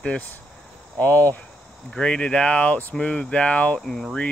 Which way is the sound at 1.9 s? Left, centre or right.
Centre.